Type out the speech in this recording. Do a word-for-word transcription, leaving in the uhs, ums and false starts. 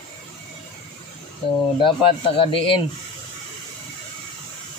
So, dapat nakadiin.